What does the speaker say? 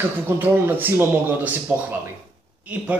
Nikakvu kontrolu nad silom mogao da se pohvali. Ipak,